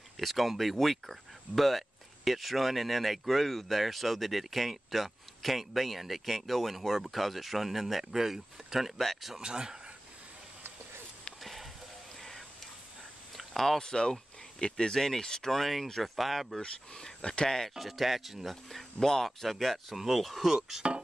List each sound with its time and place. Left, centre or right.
0.2 s speech: centre
8.9 s speech: centre
9.4 s speech: right
11.4 s a sound: centre
13.7 s speech: left
15.0 s speech: centre
15.4 s speech: centre
16.6 s speech: left
17.6 s speech: centre
18.5 s speech: centre
19.9 s speech: centre